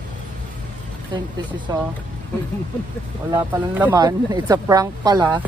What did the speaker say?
I think this is a... Wala palang laman. It's a prank pala.